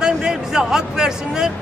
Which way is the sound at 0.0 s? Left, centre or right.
Centre.